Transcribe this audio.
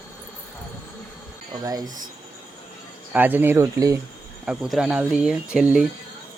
તો ગાઈસ, આજની રોટલી આ કૂતરાને આલ દઈએ છેલ્લી.